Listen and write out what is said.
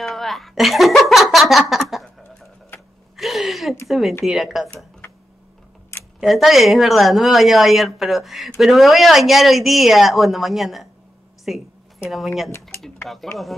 Eso es mentira, casa. Ya está bien, es verdad, no me bañaba ayer, pero me voy a bañar hoy día. Bueno, mañana. Sí, en la mañana. ¿Te acuerdas?